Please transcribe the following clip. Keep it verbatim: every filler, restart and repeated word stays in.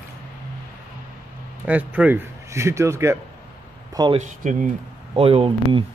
There's proof. She does get polished and oiled and